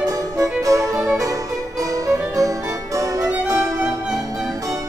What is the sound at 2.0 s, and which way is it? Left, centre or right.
Music, right.